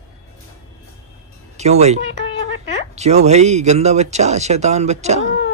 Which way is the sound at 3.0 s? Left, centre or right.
Centre.